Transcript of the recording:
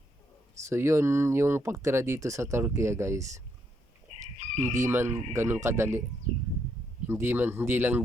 So yun, yung pagtira dito sa Turkey, guys. Hindi man ganun kadali. Hindi lang.